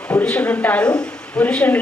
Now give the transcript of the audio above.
పురుషుడు ఉంటారు. పురుషుని.